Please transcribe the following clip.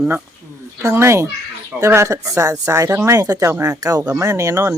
เนาะ ทางใน แต่ว่าสายทางในเขาเจ้า59ก็มาแน่นอน